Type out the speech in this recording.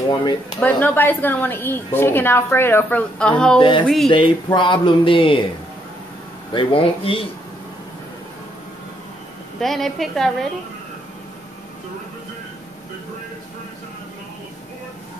Warm it up. But nobody's gonna want to eat chicken Alfredo for a whole week. That's their problem then. They won't eat. Dang, they picked already?